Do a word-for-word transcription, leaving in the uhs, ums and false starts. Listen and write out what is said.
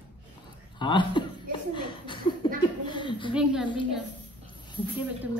Huh? This is not me. Bring here, bring here. Give it to me.